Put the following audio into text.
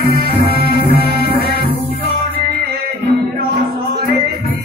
(no speech)